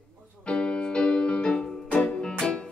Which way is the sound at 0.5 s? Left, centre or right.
Left.